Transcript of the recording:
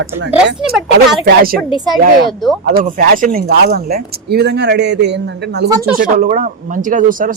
Dress ని బట్టి అదొక ఫ్యాషన్. డిసైడ్ చేయొద్దు. అదొక ఫ్యాషన్, నేను కాదనలే. ఈ విధంగా రెడీ అయితే ఏంటంటే నలుగురు చూసేటోళ్ళు కూడా మంచిగా చూస్తారు.